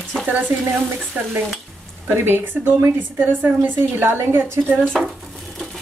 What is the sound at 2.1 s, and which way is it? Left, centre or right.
Speech, right.